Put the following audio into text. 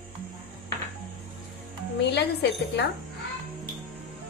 மிளகு சேர்த்துக்கலாம்.